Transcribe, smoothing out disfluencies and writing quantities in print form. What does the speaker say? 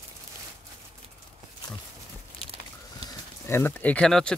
এখানে হচ্ছে।